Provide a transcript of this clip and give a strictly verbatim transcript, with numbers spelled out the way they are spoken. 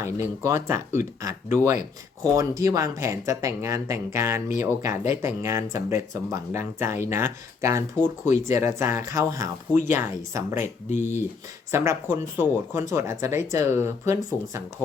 หนึ่งก็จะอึดอัดด้วย คนที่วางแผนจะแต่งงานแต่งการมีโอกาสได้แต่งงานสำเร็จสมหวังดังใจนะ การพูดคุยเจรจาเข้าหาผู้ใหญ่สำเร็จดีสำหรับคนโสด คนโสดอาจจะได้เจอเพื่อนฝูงสังคม